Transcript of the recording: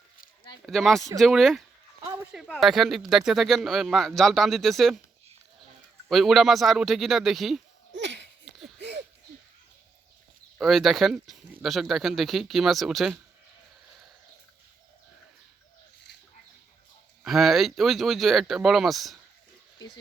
যে মাছ যে উড়ে দেখেন, একটু দেখতে থাকেন, ওই জাল টান দিতেছে, ওই উড়া মাছ আর উঠে কিনা দেখি। ওই দেখেন দর্শক, দেখেন দেখি কি মাছ উঠে। হ্যাঁ, এই ওই যে একটা বড় মাছ।